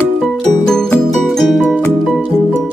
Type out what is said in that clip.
(no speech)